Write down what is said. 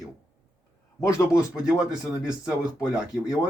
Можна було сподіватися на місцевих поляків. І вони